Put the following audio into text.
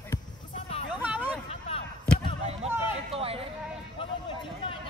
Hiếu vào luôn. Mày mất cái còi đấy.